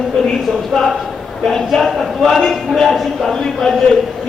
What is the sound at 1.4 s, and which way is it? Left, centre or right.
A man's voice, centre.